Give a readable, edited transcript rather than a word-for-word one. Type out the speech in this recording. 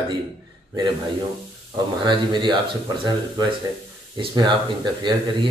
मेरे भाइयों और महाना जी, मेरी आपसे पर्सनल रिक्वेस्ट है, इसमें आप इंटरफेयर करिए।